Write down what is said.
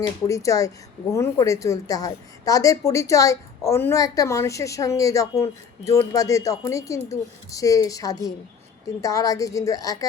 পরিচয় গ্রহণ করে চলতে হয়। তাদের পরিচয় অন্য একটা মানুষের সঙ্গে যখন জোট বাঁধে তখনই কিন্তু সে স্বাধীন, কিন্তু তার আগে কিন্তু একা।